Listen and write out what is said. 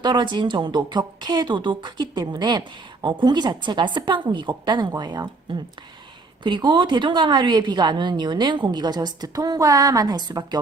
떨어진 정도, 격해도도 크기 때문에 공기 자체가 습한 공기가 없다는 거예요. 그리고 대동강 하류에 비가 안 오는 이유는 공기가 just 통과만 할 수밖에.